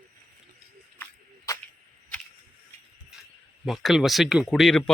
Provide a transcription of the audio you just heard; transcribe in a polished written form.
மக்கள் வசிக்கும் குடியிருப்பாக.